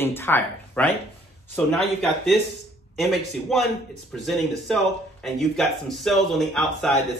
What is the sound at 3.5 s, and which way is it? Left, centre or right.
Speech, centre.